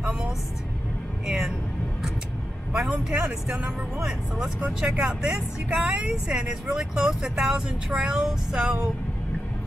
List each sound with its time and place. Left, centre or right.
0.0 s vehicle: centre
1.2 s speech: centre
2.7 s speech: centre
8.5 s music: centre